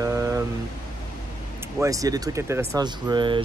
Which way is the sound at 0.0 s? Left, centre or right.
Centre.